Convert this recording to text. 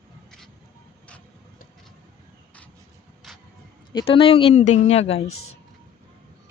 Ito na yung ending niya, guys.